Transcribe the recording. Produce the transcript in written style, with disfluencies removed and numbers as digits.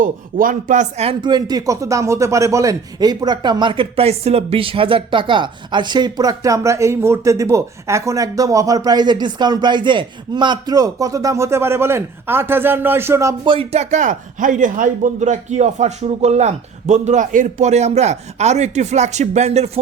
OnePlus N20 কত দাম হতে পারে বলেন? এই প্রোডাক্টটা মার্কেট প্রাইস ছিল 20,000 টাকা, আর সেই প্রোডাক্টটা আমরা এই মুহূর্তে দিব এখন একদম অফার প্রাইজে, ডিসকাউন্ট প্রাইজে মাত্র কত দাম হতে পারে বলেন? 8,990 টাকা। হাই রে হাই বন্ধুরা, কি অফার শুরু করলাম বন্ধুরা। এরপরে আমরা আরও একটি ফ্ল্যাগশিপ ব্র্যান্ডের ফোন।